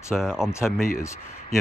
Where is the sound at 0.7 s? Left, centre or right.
Left.